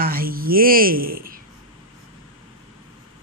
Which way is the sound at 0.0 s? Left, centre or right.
Right.